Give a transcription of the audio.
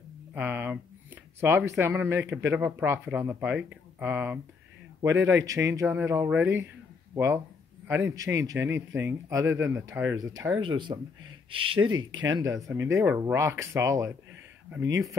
So obviously I'm going to make a bit of a profit on the bike. What did I change on it already? Well, I didn't change anything other than the tires. The tires are some shitty Kendas. I mean, they were rock solid. I mean, you